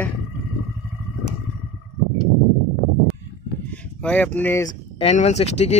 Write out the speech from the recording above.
भाई अपने N160 की।